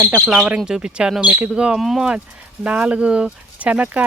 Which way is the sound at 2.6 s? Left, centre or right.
Right.